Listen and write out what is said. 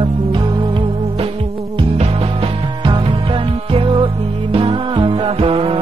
Aku. Hangkan kew inakahan.